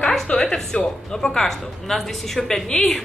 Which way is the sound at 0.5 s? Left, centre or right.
Centre.